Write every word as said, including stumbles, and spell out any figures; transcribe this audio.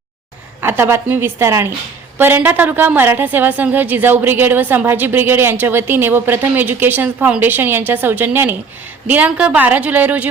आता बातमी विस्ताराने. परंडा तालुका मराठा सेवा संघ, जिजाऊ ब्रिगेड व संभाजी ब्रिगेड यांच्या वतीने व प्रथम एज्युकेशन फाउंडेशन यांच्या सौजन्याने दिनांक बारा जुलै रोजी.